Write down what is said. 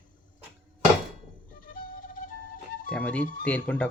त्यामध्ये तेल पण टाकू.